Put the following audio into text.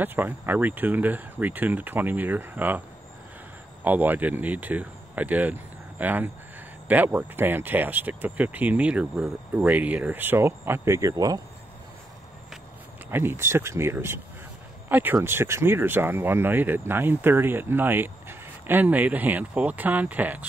That's fine. I retuned the 20 meter, although I didn't need to. I did. And that worked fantastic, the 15 meter radiator. So I figured, well, I need 6 meters. I turned 6 meters on one night at 9:30 at night and made a handful of contacts.